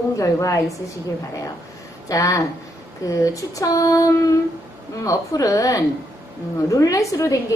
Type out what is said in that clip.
결과 있으시길 바라요. 자, 그 추첨 어플은 룰렛으로 된 게.